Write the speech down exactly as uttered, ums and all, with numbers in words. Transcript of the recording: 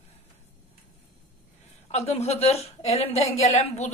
Adım Hıdır. Elimden gelen budur.